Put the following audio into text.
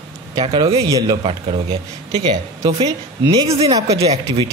क्या करोगे, yellow part करोगे, ठीक है। तो फिर नेक्स्ट दिन आपका जो एक्टिविटी।